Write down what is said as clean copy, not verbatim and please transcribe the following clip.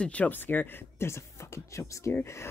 A jump scare. There's a fucking jump scare.